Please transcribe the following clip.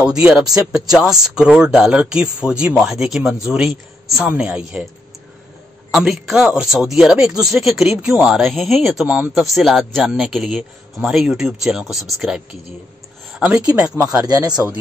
Saudi अरब से 50 crore dollar की फौजी मुआहदे की मंजूरी सामने आई है। अमेरिका और सऊदी अरब एक दूसरे के करीब क्यों आ रहे हैं, ये तमाम तफसीलात जानने के लिए हमारे यूट्यूब चैनल को सब्सक्राइब कीजिए। अमेरिकी महकमा खारजा ने सऊदी